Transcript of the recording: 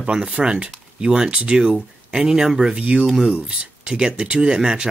On the front, you want to do any number of U moves to get the two that match